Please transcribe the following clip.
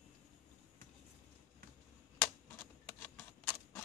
(no speech)